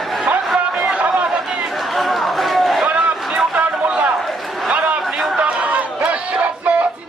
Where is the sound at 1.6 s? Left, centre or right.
Centre.